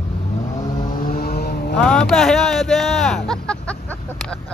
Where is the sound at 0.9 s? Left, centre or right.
Left.